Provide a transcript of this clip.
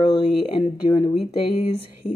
Early, and during the weekdays, he